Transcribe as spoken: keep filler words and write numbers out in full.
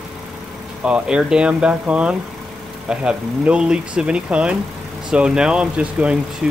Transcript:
uh, air dam back on. I have no leaks of any kind. So now I'm just going to